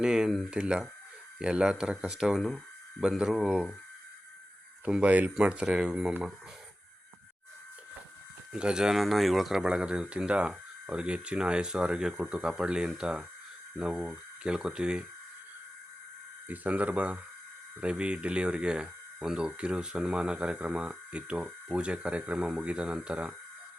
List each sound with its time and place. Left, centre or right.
0.0 s speech: centre
5.0 s speech: right
8.5 s speech: centre
9.0 s speech: centre
16.5 s speech: right